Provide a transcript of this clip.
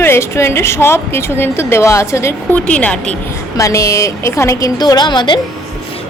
রেস্টুরেন্টের সব কিছু কিন্তু দেওয়া আছে, ওদের খুঁটিনাটি, মানে এখানে কিন্তু ওরা আমাদের।